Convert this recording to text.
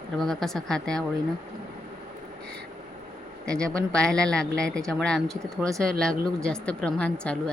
तर बघा कसं खात आहे आवडीनं. त्याच्या पण पायाला लागला आहे, त्याच्यामुळे आमची तर थोडंसं लागलूक जास्त प्रमाण चालू आहे.